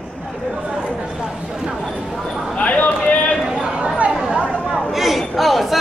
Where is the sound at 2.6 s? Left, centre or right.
Left.